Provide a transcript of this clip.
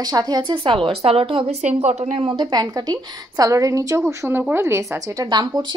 সাথে আছে সালোয়ার, সালোয়ারটা হবে সেম কটনের মধ্যে প্যান্ট কাটিং, সালোয়ারের নিচেও খুব সুন্দর করে লেস আছে। এটার দাম পড়ছে।